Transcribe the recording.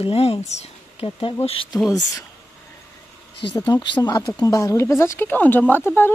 Silêncio, que é até gostoso. A gente tá tão acostumado com barulho, apesar de que onde eu moro tem barulho.